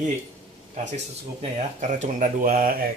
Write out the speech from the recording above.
Kasih secukupnya ya, karena cuma ada dua.